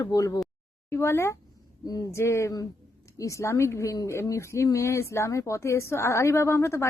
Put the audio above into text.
বলবো, কি বলে যে ইসলামিক মুসলিম মেয়ে ইসলামের পথে এসো। আরে বাবা, আমরা তো।